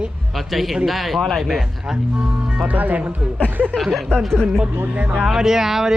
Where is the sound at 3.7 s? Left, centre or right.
Centre.